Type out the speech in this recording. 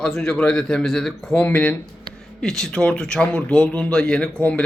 Az önce burayı da temizledik. Kombinin içi tortu çamur dolduğunda yeni kombi.